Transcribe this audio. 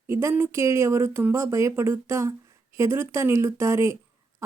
ಇದನ್ನು ಕೇಳಿ ಅವರು ತುಂಬ ಭಯಪಡುತ್ತಾ ಹೆದರುತ್ತಾ ನಿಲ್ಲುತ್ತಾರೆ.